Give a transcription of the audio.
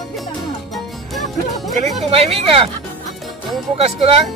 Galing tumiming ah. Bubukas ko lang.